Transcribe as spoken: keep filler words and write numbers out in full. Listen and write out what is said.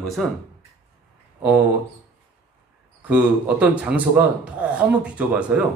것은 어, 그 어떤 장소가 너무 비좁아서요.